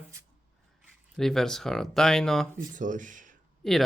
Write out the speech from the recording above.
Reverse Holo Dino. I coś. I.